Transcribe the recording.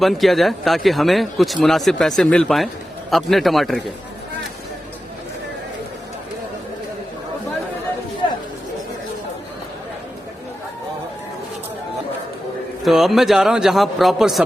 बंद किया जाए ताकि हमें कुछ मुनासिब पैसे मिल पाए अपने टमाटर के। तो अब मैं जा रहा हूं जहां प्रॉपर।